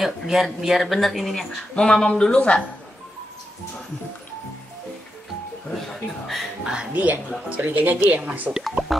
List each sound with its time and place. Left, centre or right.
0.3 s speech: centre
5.8 s speech: centre
6.6 s speech: centre
6.9 s speech: right
8.5 s speech: centre